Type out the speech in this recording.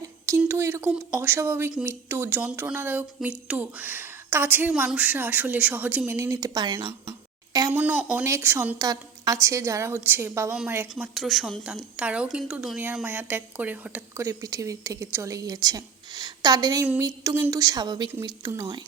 কিন্তু এরকম অস্বাভাবিক মৃত্যু, যন্ত্রণাদায়ক মৃত্যু কাছের মানুষরা আসলে সহজে মেনে নিতে পারে না। এমনও অনেক সন্তান আছে যারা হচ্ছে বাবা মার একমাত্র সন্তান, তারাও কিন্তু দুনিয়ার মায়া ত্যাগ করে হঠাৎ করে পৃথিবীর থেকে চলে গিয়েছে। তাদের এই মৃত্যু কিন্তু স্বাভাবিক মৃত্যু নয়।